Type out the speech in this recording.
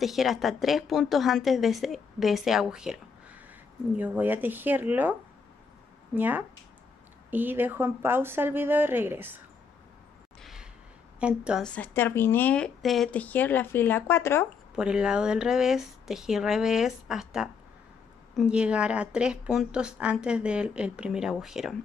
Tejer hasta 3 puntos antes de ese agujero. Yo voy a tejerlo, ¿ya? Y dejo en pausa el video y regreso. Entonces terminé de tejer la fila 4 por el lado del revés, tejí revés hasta llegar a 3 puntos antes del primer agujero.